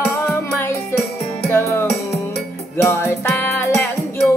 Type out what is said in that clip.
Mây sinh đường rồi ta lãng du.